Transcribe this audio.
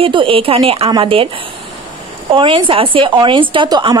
যেহেতু এখানে আমাদের অরেঞ্জ আছে, অরেঞ্জটা তো আমার।